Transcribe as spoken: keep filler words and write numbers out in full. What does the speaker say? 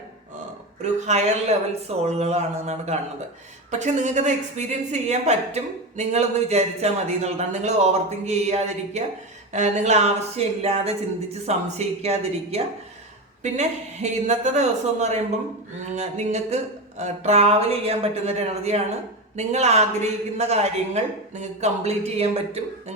ഒരു higher level സോളുകളാണ് എന്നാണ് കാണുന്നത്. പക്ഷെ നിങ്ങൾക്കത് എക്സ്പീരിയൻസ് ചെയ്യാൻ പറ്റും, നിങ്ങളൊന്ന് വിചാരിച്ചാൽ മതി എന്നുള്ളതാണ്. നിങ്ങൾ ഓവർ തിങ്ക് ചെയ്യാതിരിക്കുക, നിങ്ങൾ ആവശ്യമില്ലാതെ ചിന്തിച്ച് സംശയിക്കാതിരിക്കുക. പിന്നെ ഇന്നത്തെ ദിവസം എന്ന് പറയുമ്പം നിങ്ങൾക്ക് ട്രാവൽ ചെയ്യാൻ പറ്റുന്നൊരു എനർജിയാണ്. നിങ്ങൾ ആഗ്രഹിക്കുന്ന കാര്യങ്ങൾ നിങ്ങൾക്ക് കംപ്ലീറ്റ് ചെയ്യാൻ പറ്റും.